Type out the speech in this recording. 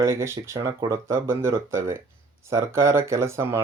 ಶಿಕ್ಷಣ ಕೊಡುತ್ತಾ ಬಂದಿರುತ್ತವೆ. ಸರ್ಕಾರ ಕೆಲಸ.